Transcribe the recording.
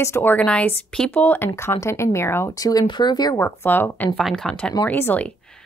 To organize people and content in Miro to improve your workflow and find content more easily.